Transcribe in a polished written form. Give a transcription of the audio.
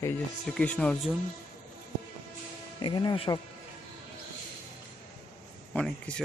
এই যে শ্রীকৃষ্ণ অর্জুন, এখানেও সব অনেক কিছু।